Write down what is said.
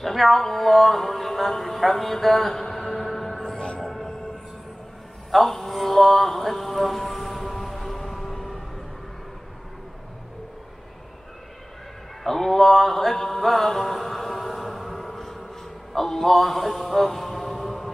سمع الله لمن حمده. الله أكبر. الله أكبر. الله أكبر.